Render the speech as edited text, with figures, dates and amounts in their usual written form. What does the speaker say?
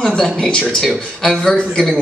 Of that nature, too. I have a very forgiving